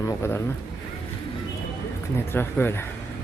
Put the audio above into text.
O kadarını. Bakın etraf böyle.